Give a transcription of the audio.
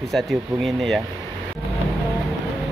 Bisa dihubungi ini ya.